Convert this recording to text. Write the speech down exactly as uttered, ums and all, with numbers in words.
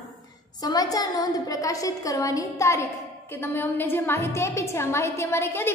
સમાચાર નોંધ પ્રકાશિત કરવાની તારીખ, કે તમે અમને જે માહિતી આપી છે આ માહિતી અમારે ક્યાંથી